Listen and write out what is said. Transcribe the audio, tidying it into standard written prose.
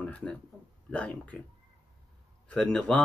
إحنا لا يمكن. فالنظام.